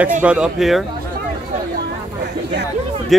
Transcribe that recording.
Next brother up here.